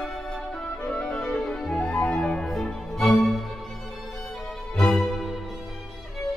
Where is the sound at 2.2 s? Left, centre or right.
Centre.